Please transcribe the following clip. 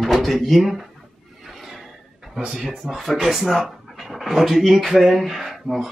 Protein, was ich jetzt noch vergessen habe, Proteinquellen, noch.